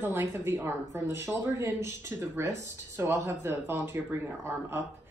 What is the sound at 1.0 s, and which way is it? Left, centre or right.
Speech, right.